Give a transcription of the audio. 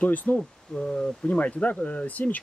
То есть, ну, понимаете, да, семечко.